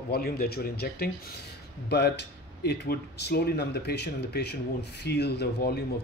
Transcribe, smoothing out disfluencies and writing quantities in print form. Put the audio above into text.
volume that you're injecting, but it would slowly numb the patient and the patient won't feel the volume of